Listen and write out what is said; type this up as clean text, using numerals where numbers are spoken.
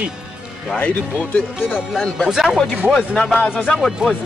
Hairi bo, toita plan. Usangoti bhozi nabasa, usangoti bhozi.